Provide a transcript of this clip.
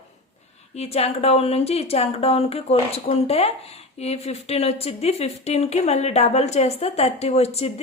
ఈ చంక డౌన్ నుంచి ఈ చంక డౌన్కి కొలుచుకుంటే ఈ 15 వచ్చిద్ది. 15కి మళ్ళీ డబల్ చేస్తే 30 వచ్చిద్ది.